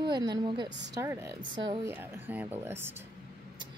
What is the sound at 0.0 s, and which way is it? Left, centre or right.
A woman's voice, centre.